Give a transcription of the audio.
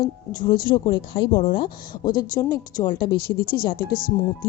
ঝুরো ঝুরো করে খাই বড়রা, ওদের জন্য একটু জলটা বেশি দিচ্ছি যাতে একটু স্মুথলি।